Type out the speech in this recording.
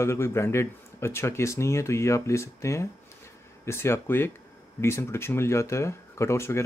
अगर कोई ब्रांडेड अच्छा केस नहीं है तो ये आप ले सकते हैं, इससे आपको एक डिसेंट प्रोटेक्शन मिल जाता है, कटआउट्स वगैरह।